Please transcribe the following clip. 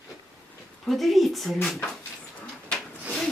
Подивіться, люди.